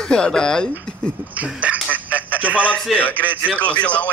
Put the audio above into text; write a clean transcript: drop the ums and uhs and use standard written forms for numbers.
Caralho. Deixa eu falar pra você. Eu acredito que o vilão.